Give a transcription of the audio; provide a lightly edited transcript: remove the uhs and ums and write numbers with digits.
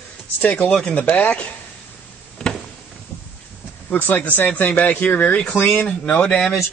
Let's take a look in the back. Looks like the same thing back here, very clean, no damage.